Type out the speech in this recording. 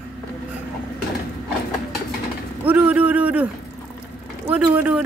Waduh, waduh, waduh, waduh. Waduh, waduh, waduh.